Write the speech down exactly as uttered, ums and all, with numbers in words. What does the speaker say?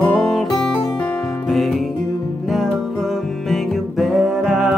May you never make your bed out.